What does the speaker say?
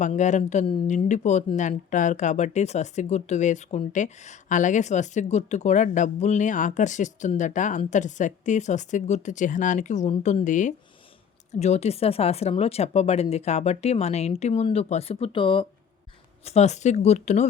బంగారంతో నిండిపోతుంది అంటారు. కాబట్టి స్వస్తిక్ గుర్తు వేసుకుంటే, అలాగే స్వస్తిక్ గుర్తు కూడా డబ్బుల్ని ఆకర్షిస్తుందట. అంతటి శక్తి స్వస్తిక్ గుర్తు చిహ్నానికి ఉంటుంది, జ్యోతిష శాస్త్రంలో చెప్పబడింది. కాబట్టి మన ఇంటి ముందు పసుపుతో స్వస్తిక్ గుర్తును.